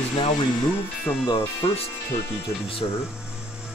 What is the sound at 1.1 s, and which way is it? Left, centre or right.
Speech, left.